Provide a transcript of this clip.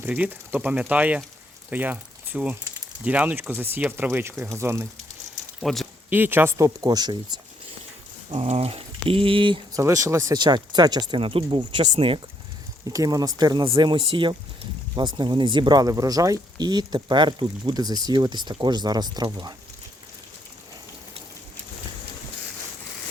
Привіт! Хто пам'ятає, то я цю діляночку засіяв травичкою газонною. Отже, і часто обкошується. І залишилася ця частина. Тут був часник, який монастир на зиму сіяв. Власне, вони зібрали врожай, і тепер тут буде засіюватись також зараз трава.